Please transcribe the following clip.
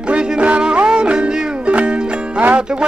Wishing that I only knew how to.